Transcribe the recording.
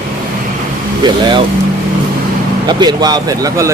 เปลี่ยนแล้ว แล้วเปลี่ยนวาล์วเสร็จแล้วก็เลย